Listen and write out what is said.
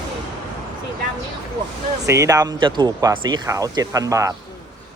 สีดำนี่บวกเพิ่ม สีดำจะถูกกว่าสีขาว 7,000 บาท